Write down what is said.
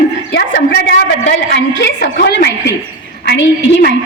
या संप्रदायाबद्दल आणखी सखोल माहिती आणि ही माहिती.